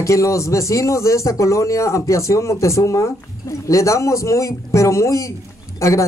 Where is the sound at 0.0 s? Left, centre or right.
Left.